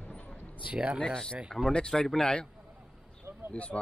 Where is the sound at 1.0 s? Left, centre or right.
Centre.